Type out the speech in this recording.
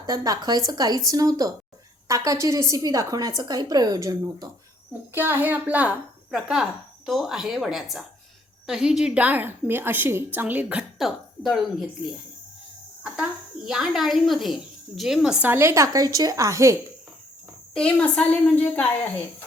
त्यात दाखवायचं काहीच नव्हतं. ताकाची रेसिपी दाखवण्याचं काही प्रयोजन नव्हतं. मुख्य आहे आपला प्रकार तो आहे वड्याचा. तर ही जी डाळ मी अशी चांगली घट्ट दळून घेतली आहे. आता या डाळीमध्ये जे मसाले टाकायचे आहेत ते मसाले म्हणजे काय आहेत?